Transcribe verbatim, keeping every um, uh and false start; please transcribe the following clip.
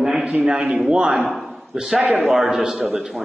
nineteen ninety-one, the second largest of the twenty.